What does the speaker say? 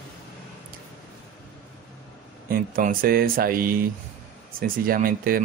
Entonces ahí sencillamente